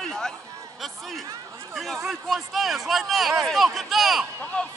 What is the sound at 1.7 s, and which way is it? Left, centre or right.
Speech, centre.